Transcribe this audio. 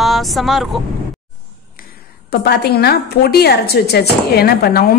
வாசமாக இருக்கும். இப்போ பார்த்தீங்கன்னா பொடி அரைச்சி வச்சாச்சு. ஏன்னா இப்போ.